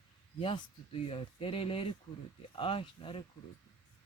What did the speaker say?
Yas tutuyor, dereleri kurudu, ağaçları kurudu.